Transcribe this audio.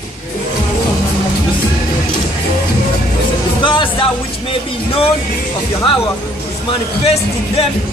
Because that which may be known of Yahweh is manifest in them.